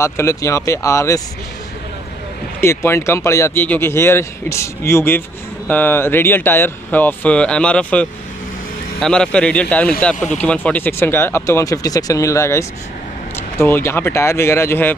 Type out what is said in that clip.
बात कर ले तो यहाँ पे RS एक पॉइंट कम पड़ जाती है, क्योंकि here it's you give radial tyre of MRF का रेडियल टायर मिलता है आपको, जो कि 140 सेक्शन का है। अब तो 150 सेक्शन मिल रहा है गाइस। तो यहाँ पे टायर वगैरह जो है।